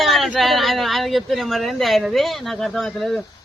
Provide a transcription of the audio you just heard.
ఆయన చెప్తూనే మరి ఏంది ఆయనది నాకు అర్థమవుతలేదు.